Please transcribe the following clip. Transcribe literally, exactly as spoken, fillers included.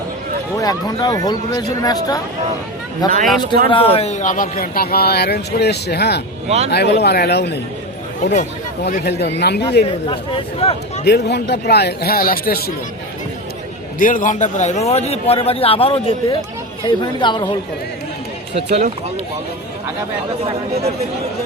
ও এক ঘন্টা হোল্ড করেছিল ম্যাচটা, লাস্টে ওরা এই আবার টাকা অ্যারেঞ্জ করে এসছে। হ্যাঁ, আমি বললাম আর অ্যালাউ নেই, ওটো তোমাদের খেলতে হবে, নাম দিয়ে দেয়নি ওদের। দেড় ঘন্টা প্রায়, হ্যাঁ লাস্টে এসেছিল দেড় ঘন্টা প্রায়। এবার ওরা যদি পরের বাজি আবারও যেতে, সেই ফাইনালকে আবার হোল্ড করা। চলো।